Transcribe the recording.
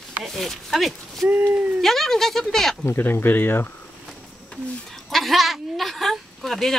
Kabi. Yang nggak sampai. I'm getting video.